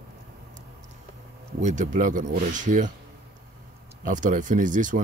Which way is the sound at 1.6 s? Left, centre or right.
Right.